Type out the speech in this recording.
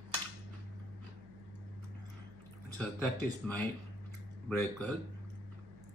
So that is my breakfast.